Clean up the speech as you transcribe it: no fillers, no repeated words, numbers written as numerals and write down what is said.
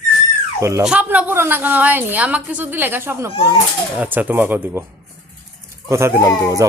করলাম। স্বপ্ন পূরণ এখনো হয়নি, আমাকে কিছু দিলে স্বপ্ন পূরণ হবে। আচ্ছা, তোমাকেও দিব, কথা দিলাম, দিব, যাও।